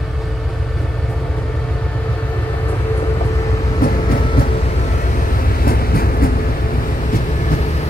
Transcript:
(no speech)